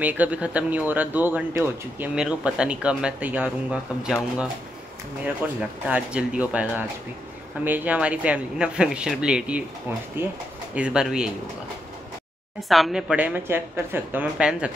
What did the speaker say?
Makeup भी ख़त्म नहीं हो रहा, 2 घंटे हो चुकी है। मेरे को पता नहीं कब मैं तैयार हूँगा, कब जाऊँगा। मेरे को नहीं लगता आज जल्दी हो पाएगा। आज भी हमेशा हमारी फैमिली ना फंक्शन पे लेट ही पहुँचती है, इस बार भी यही होगा। सामने पड़े, मैं चेक कर सकता हूँ, मैं पहन सकता।